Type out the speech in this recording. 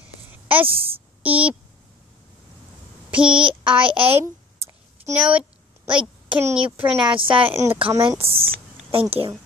S-E-P-I-A. You know it, like, can you pronounce that in the comments? Thank you.